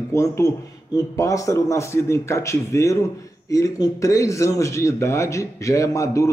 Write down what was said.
Enquanto um pássaro nascido em cativeiro, ele com 3 anos de idade já é maduro.